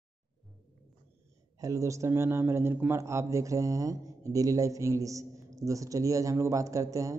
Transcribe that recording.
Hello दोस्तों, मेरा नाम है रंजन कुमार, आप देख रहे हैं daily life English. दोस्तों चलिए आज हम लोग बात करते हैं।